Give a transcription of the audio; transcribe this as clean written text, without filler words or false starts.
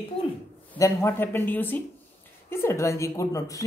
Pool. Then what happened, you see? He said Ranji could not.